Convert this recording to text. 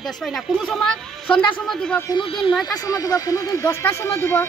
Gas পাই না। কোনো সময় সন্ধ্যার সময় দিব, কোনো দিন 9টার সময় দিব, কোনো দিন 10টার সময় দিব।